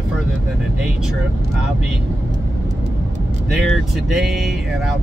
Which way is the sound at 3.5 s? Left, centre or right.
Centre.